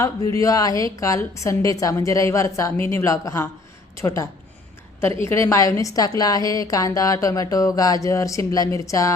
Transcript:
Video आहे काल संडेचा, म्हणजे रविवारचा मिनी व्लॉग हा छोटा. तर इकडे मायोनीज टाकला आहे, कांदा, टोमॅटो, गाजर, शिमला मिरच्या.